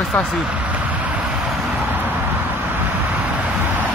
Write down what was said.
Está así.